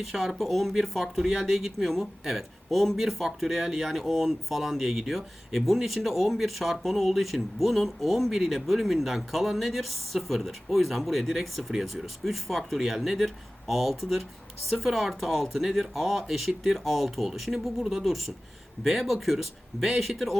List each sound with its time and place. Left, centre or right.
0.0 s speech: centre